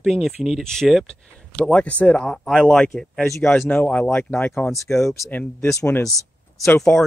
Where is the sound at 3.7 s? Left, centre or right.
Left.